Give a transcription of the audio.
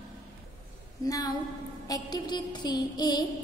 Now activity 3A.